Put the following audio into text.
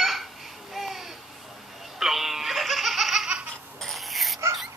Blong.